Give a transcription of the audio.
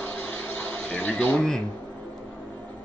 Here we go again.